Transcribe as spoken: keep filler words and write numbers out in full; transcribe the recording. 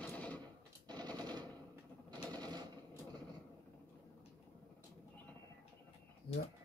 Yeah.